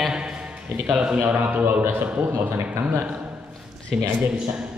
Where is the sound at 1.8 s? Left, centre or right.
Right.